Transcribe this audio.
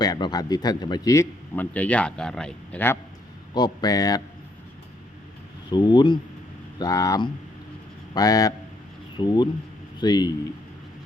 8มาผ่านที่ท่านสมาชิก มันจะยากอะไรนะครับ ก็8 0 3 8 0 4